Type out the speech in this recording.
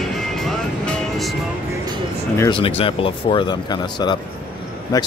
And here's an example of four of them kind of set up next.